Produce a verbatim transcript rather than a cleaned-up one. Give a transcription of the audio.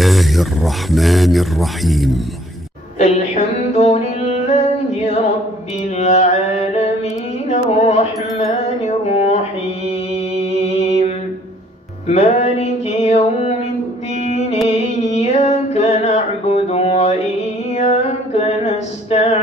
الله الرحمن الرحيم. الحمد لله رب العالمين الرحمن الرحيم مالك يوم الدين إياك نعبد وإياك نستعين.